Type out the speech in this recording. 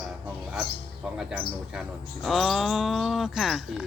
ห้องอัดของอาจารย์โนชานนท์ อ๋อค่ะ ที่